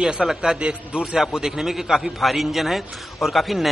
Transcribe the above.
ऐसा लगता है दूर से आपको देखने में कि काफ़ी भारी इंजन है और काफ़ी नया।